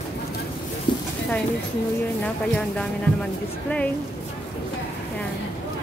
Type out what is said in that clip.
Chinese New Year na, kaya ang dami na naman display. Yan.